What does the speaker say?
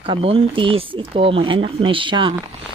Kabuntis. Ito, may anak na siya.